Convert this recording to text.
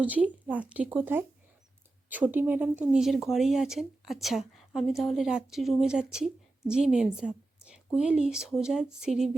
জি, রাত্রি কোথায়? ছোটি ম্যাডাম তো নিজের ঘরেই আছেন। আচ্ছা, আমি তাহলে রাত্রি রুমে যাচ্ছি। জি মেমসাব। কুহেলি সোজা সিঁড়ি।